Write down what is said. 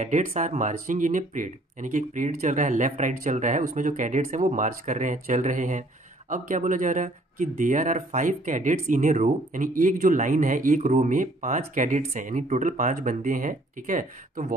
Cadets are marching in a parade, यानी कि एक परेड चल रहा है, लेफ्ट राइट चल रहा है, उसमें जो कैडेट्स हैं वो मार्च कर रहे हैं, चल रहे हैं। अब क्या बोला जा रहा है कि there are 5 cadets in a row, यानी एक जो लाइन है एक रो में 5 कैडेट्स हैं, यानी टोटल 5 बंदे हैं, ठीक है। तो।